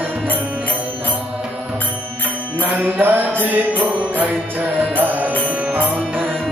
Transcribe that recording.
नन्दलाल। नन्दाजीको गाई चराई आउन।